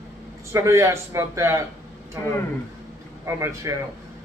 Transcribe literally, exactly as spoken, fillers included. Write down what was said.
Somebody asked about that um, on my channel.